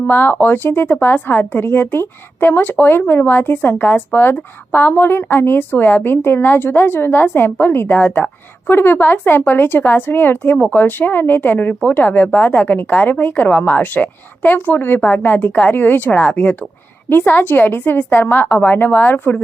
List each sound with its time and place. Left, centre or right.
0.0 s speech: left